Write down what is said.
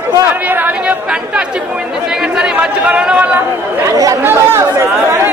Sir, we are having a fantastic movie in this sir. ఈ మధ్య corona వల్ల.